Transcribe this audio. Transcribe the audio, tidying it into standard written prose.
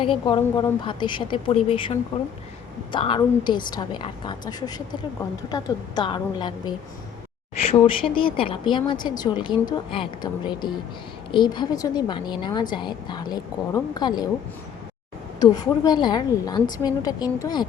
আগে গরম গরম ভাতের সাথে পরিবেশন করুন, দারুণ টেস্ট হবে। আর কাঁচা সর্ষের তেলের গন্ধটা তো দারুণ লাগবে। সর্ষে দিয়ে তেলাপিয়া মাছের ঝোল কিন্তু একদম রেডি। এইভাবে যদি বানিয়ে নেওয়া যায় তাহলে গরমকালেও দুপুরবেলার লাঞ্চ মেনুটা কিন্তু।